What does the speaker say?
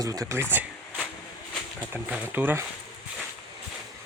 У теплиці. Яка температура?